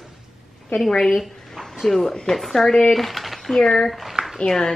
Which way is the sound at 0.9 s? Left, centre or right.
Centre.